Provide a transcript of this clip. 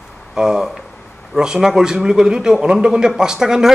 ৰচনা কৰিছিল বুলি কয় যদিও তেওঁ অনন্ত কন্দলীয়ে পাঁচটা গান্ধাৰ।